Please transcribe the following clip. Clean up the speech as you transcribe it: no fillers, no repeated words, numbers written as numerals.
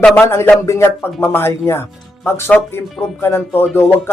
Ang lambing niya at pagmamahal niya. Mag-self-improve ka ng todo. Huwag ka